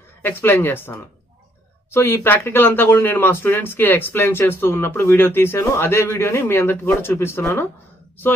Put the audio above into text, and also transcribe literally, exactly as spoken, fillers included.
Explain చేస్తాను. So ఈ practical అంతా కూడా నేను మా స్టూడెంట్స్ కి ఎక్స్ప్లెయిన్ చేస్తూ ఉన్నప్పుడు వీడియో తీసాను. అదే వీడియోని మీ అందరికి కూడా చూపిస్తున్నాను. సో.